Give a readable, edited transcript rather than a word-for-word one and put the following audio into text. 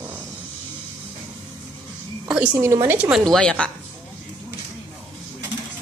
Oh, isi minumannya cuma dua ya, Kak?